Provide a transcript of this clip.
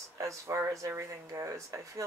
As far as everything goes, I feel